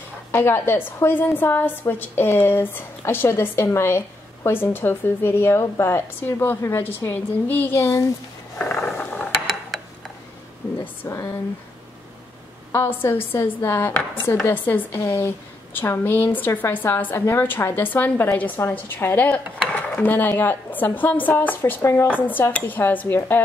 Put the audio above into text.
I got this hoisin sauce, which is, I showed this in my hoisin tofu video, but suitable for vegetarians and vegans. And this one also says that. So this is a chow mein stir fry sauce. I've never tried this one, but I just wanted to try it out. And then I got some plum sauce for spring rolls and stuff because we are out.